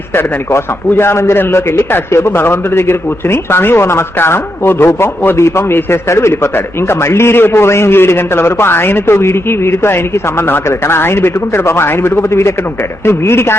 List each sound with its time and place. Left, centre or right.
0.1 s a man's voice: left